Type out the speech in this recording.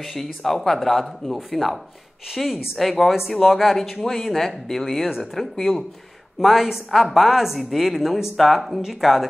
X ao quadrado no final. X é igual a esse logaritmo aí, né? Beleza, tranquilo. Mas a base dele não está indicada.